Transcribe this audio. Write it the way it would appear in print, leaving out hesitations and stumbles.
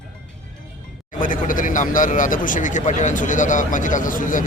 मध्ये कुठेतरी नामदार राधाकृष्ण विखे पाटील आणि सुजयदादा, माजी खासदार सुजयदादा.